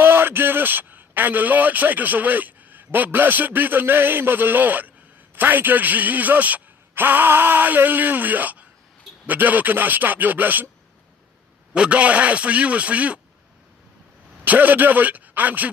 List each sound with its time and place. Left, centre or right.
0.0 s a man's voice: right
11.7 s a man's voice: centre
14.4 s a man's voice: right